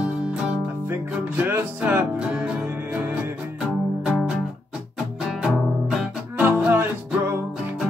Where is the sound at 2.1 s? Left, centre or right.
Centre.